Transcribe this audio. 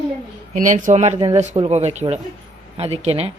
ಇನ್ನೇನು ಸೋಮವಾರದಿಂದ ಸ್ಕೂಲ್ಗೆ ಹೋಗ್ಬೇಕು ಇವಳು, ಅದಕ್ಕೇನೆ.